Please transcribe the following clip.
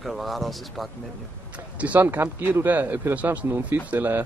Kan det være rart også at sparke dem ind, jo. Til sådan en kamp, giver du der Peter Sørensen nogle fifs, eller?